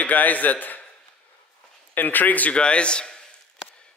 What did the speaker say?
You guys that intrigues you guys.